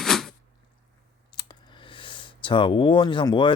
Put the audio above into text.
자, 5원 이상 모아야.